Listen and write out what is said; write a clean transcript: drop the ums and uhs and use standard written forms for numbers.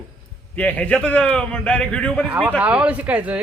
ते ह्याच्यातच direct video मध्ये. हळूहळू शिकायचं.